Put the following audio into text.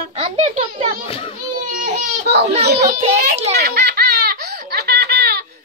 Anne top yap. Top.